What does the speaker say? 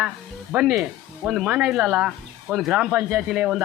ಬನ್ನಿ, ಒಂದು ಮನೆ ಇಲ್ಲಲ್ಲ, ಒಂದು ಗ್ರಾಮ ಪಂಚಾಯತಿಲಿ ಒಂದು.